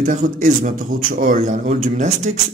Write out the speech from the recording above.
بتاخد is ما بتاخدش are، يعني أقول gymnastics.